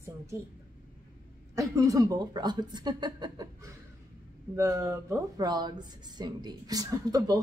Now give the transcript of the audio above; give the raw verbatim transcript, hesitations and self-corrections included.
Sing deep. I mean the bullfrogs. The bullfrogs sing deep. The bull.